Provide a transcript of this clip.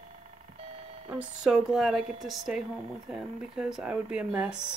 I'm so glad I get to stay home with him because I would be a mess.